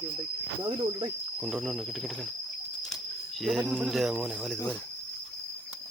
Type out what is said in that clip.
അതിലുണ്ട്. കൊണ്ടുകൊണ്ട് കിട്ടി കിട്ടി. എന്റെ മോനെ, വലുത് വലുത്.